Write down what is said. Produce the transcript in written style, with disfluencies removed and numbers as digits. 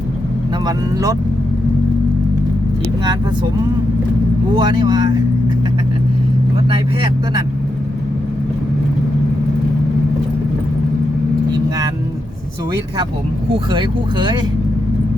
น้ำมันรถ ทีมงานผสม วัวนี่มา รถนายแพทย์ตัวนั้น ทีมงานสุวิทย์ครับผม คู่เขยคู่เขย